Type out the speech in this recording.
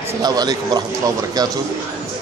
السلام عليكم ورحمة الله وبركاته.